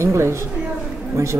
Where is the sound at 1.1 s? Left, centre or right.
Right.